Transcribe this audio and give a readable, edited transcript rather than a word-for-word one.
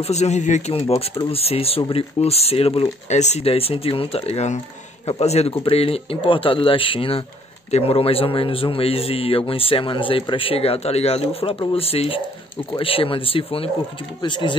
Vou fazer um review aqui, um box pra vocês sobre o Cerebro S10 101, tá ligado? Rapaziada, eu comprei ele importado da China. Demorou mais ou menos um mês e algumas semanas aí pra chegar, tá ligado? Eu vou falar pra vocês o que eu achei, mano, desse fone, porque, tipo, pesquisei.